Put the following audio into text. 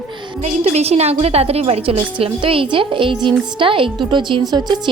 আমরা কিন্তু বেশি না ঘুরে তাড়াতাড়ি বাড়ি চলে এসেছিলাম। তো এই যে এই জিন্সটা, এই দুটো জিন্স হচ্ছে।